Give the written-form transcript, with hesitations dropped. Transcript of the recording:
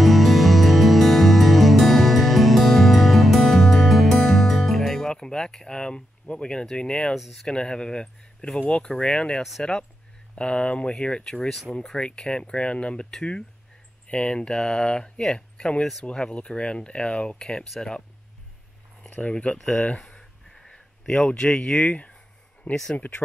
G'day, welcome back. What we're going to do now is just going to have a bit of a walk around our setup. We're here at Jerusalem Creek Campground number 2, and yeah, come with us, we'll have a look around our camp setup. So we've got the old GU Nissan Patrol.